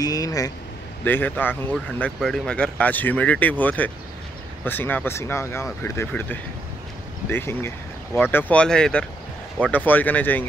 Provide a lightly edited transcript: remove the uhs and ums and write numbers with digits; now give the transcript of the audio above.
है, देखे तो आंखों को ठंडक पड़ी, मगर आज ह्यूमिडिटी बहुत है, पसीना पसीना आ गया मैं फिरते फिरते। देखेंगे वाटरफॉल है इधर, वाटरफॉल करने जाएंगे।